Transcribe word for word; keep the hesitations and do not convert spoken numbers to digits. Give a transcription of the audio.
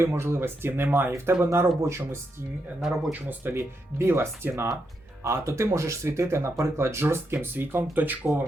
Можливості немає, в тебе на робочому стіні, на робочому столі біла стіна, а то ти можеш світити, наприклад, жорстким світлом, точковим.